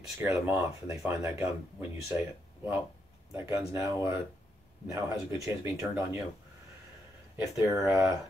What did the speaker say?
Scare them off, and they find that gun when you say it. Well, that gun's now has a good chance of being turned on you. If they're